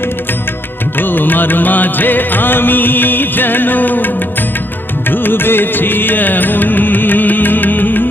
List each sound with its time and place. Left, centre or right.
0.9 s music: left